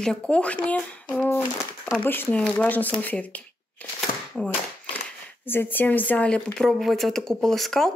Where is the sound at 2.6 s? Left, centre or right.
Left.